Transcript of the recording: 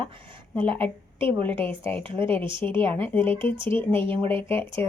നല്ല അടിപൊളി ടേസ്റ്റ് ആയിട്ടുള്ളൊരു എരിശ്ശേരിയാണ്. ഇതിലേക്ക് ഇച്ചിരി നെയ്യും കൂടെയൊക്കെ.